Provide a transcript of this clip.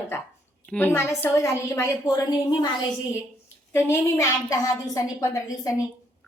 होता, पण मला सवय झालेली, माझे पोरं नेहमी मागायचे हे, तर नेहमी मी 8-10 दिवसांनी, 15 दिवसांनी.